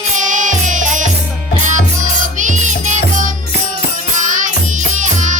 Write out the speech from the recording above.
রাম বিনে বন্ধু নাহি।